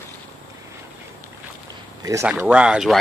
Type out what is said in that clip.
It's our garage right.